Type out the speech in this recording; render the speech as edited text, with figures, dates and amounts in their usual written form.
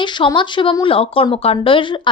সমাজসেবামূলক কর্মকাণ্ডের।